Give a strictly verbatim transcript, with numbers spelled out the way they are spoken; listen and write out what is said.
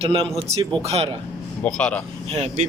এটার নাম হচ্ছে বোখারা। বোখারা। হ্যাঁ।